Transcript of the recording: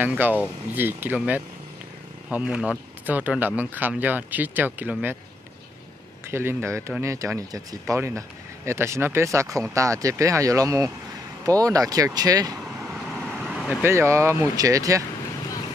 Gầu gì km họ muốn nó cho trong đảo mương kham do chỉ cho km khi lên đỡ cho nên cho này cho chỉ bao lên đó. Tại sao nó bé xa khổng ta chỉ bé hai giờ lo mu bố đã kiểu chế bé giờ mu chế thế.